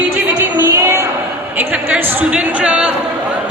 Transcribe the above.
Creativity নিয়ে এখানকার স্টুডেন্টরা।